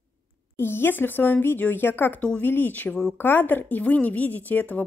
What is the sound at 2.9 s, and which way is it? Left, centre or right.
Speech, centre.